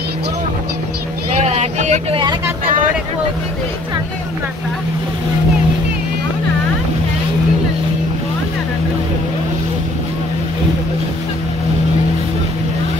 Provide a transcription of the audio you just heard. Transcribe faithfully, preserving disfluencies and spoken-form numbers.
అటు ఇటు వెనకంతా లోడ్ ఎక్కువ అవుతుంది. అవునా? Thank you Lalli, బాగుందా?